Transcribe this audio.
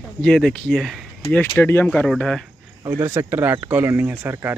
ये देखिए, ये स्टेडियम का रोड है और उधर सेक्टर 8 कॉलोनी है सरकारी।